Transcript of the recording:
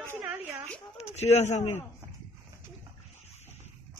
去哪里啊？去那上面。